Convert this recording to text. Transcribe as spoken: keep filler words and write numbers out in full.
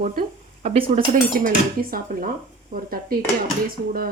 போட்டு அப்படியே சுட சுட இட்லி மேலே ஊற்றி சாப்பிட்லாம். ஒரு தட்டு இட்லி அப்படியே சூடாக.